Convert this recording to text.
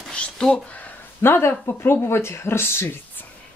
Что надо попробовать расшириться.